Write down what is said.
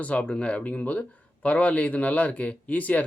சாப்பிடுங்க அப்படிங்கும்போது, பரவாயில்ல இது நல்லா இருக்கே, ஈஸியாக.